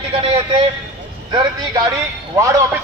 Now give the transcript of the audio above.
ठिकाणी येते. जर ती गाडी वार्ड ऑफिस.